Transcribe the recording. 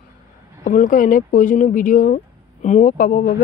আপোনালোকে এনে প্ৰয়োজনীয় ভিডিঅ'সমূহ পাবৰ বাবে।